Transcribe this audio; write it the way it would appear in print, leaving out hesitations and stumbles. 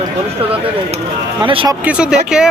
বলিষ্ঠ জাতের এই গরু। মানে সব কিছু দেখে।